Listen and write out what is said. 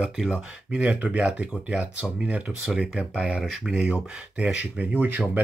Attila minél több játékot játszon, minél többször lépjen pályára, és minél jobb teljesítményt nyújtson.